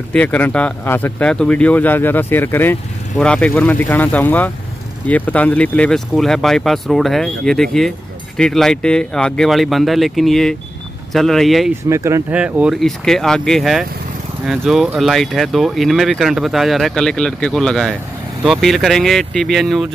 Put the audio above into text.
सकती है, करंट आ सकता है। तो वीडियो को ज़्यादा से ज़्यादा शेयर करें। और आप एक बार मैं दिखाना चाहूँगा, ये पतंजलि प्लेवे स्कूल है, बाईपास रोड है। ये देखिए स्ट्रीट लाइटें आगे वाली बंद है लेकिन ये चल रही है, इसमें करंट है। और इसके आगे है जो लाइट है दो, इनमें भी करंट बताया जा रहा है, कल एक लड़के को लगा है। तो अपील करेंगे TBN news.